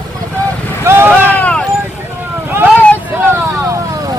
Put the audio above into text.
জয়।